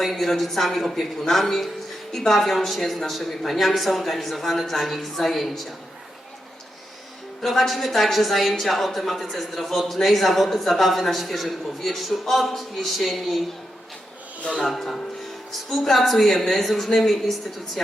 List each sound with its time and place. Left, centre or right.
0.0 s speech: centre
7.4 s speech: centre
14.6 s speech: centre